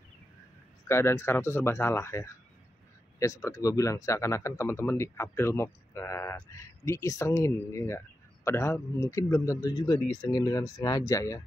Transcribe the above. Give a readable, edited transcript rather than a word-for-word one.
Keadaan sekarang tuh serba salah ya. Ya seperti gue bilang, seakan-akan teman-teman di April Mop, nah, diisengin ya enggak. Padahal mungkin belum tentu juga diisengin dengan sengaja ya.